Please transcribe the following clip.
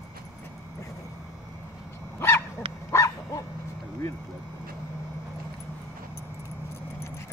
Hey, we in the floodplain.